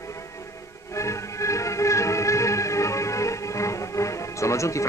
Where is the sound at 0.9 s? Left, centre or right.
Left.